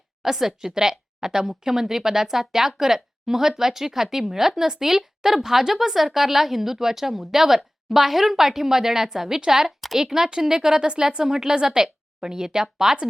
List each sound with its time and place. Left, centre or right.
0.2 s a woman's voice: centre